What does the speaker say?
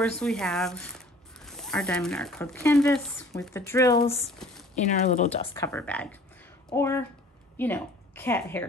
Course, we have our Diamond Art Club canvas with the drills in our little dust cover bag, or, you know, cat hair.